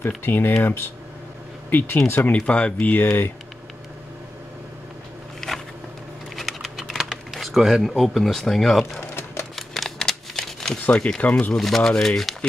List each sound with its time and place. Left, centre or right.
0.2 s speech: left
1.7 s speech: left
2.3 s speech: centre
5.4 s a sound: centre
6.3 s typing: centre
7.3 s speech: centre
9.1 s a sound: left
9.6 s a sound: centre
10.9 s speech: centre
11.5 s speech: centre